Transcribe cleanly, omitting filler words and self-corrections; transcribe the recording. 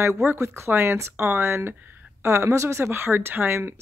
I work with clients on, most of us have a hard time